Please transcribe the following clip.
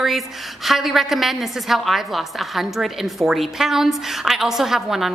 Highly recommend. This is how I've lost 140 pounds. I also have one on